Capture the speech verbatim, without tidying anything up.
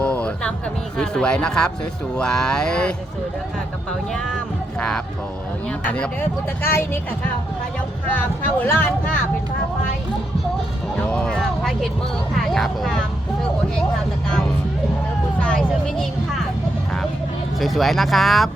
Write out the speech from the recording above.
รถน้ำก็มีค่ะ สวยๆนะครับ สวย สวยๆด้วยค่ะกระเป๋าย่าม ๆครับผมอันนี้ก็ เด้อกุตะไก้นี่ค่ะค่ะผ้าย้อมคามผ้าหัวล้านค่ะ เป็นผ้าไฟ โอ้ ย้อมคามผ้าเข็นมือค่ะ ครับผม ย้อมคามเสื้อหัวแหงค่ะตะเกาเสื้อผู้ชายเสื้อไม่ยิงค่ะ ครับ สวยๆนะครับ